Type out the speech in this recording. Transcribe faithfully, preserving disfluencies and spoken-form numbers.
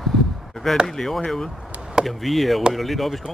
Hvad er det, I laver herude? Jamen, vi rydder lidt op i skoven.